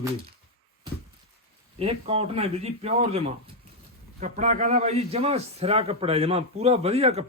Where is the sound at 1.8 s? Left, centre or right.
Centre.